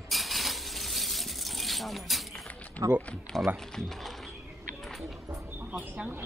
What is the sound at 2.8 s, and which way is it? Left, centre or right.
Speech, right.